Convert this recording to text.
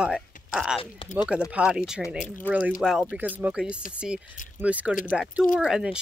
Mocha the potty training really well, because Mocha used to see Moose go to the back door and then